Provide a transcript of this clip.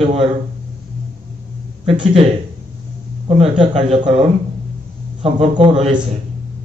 দেওয়ার প্রেক্ষিতে কোনো একটা কার্যকারণ সম্পর্ক রয়েছে।